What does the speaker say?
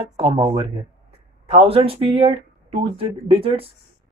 Comma over here. Thousands period, 2 digits.